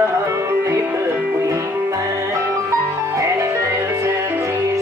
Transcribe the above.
Holy book we find. And he tells how Jesus.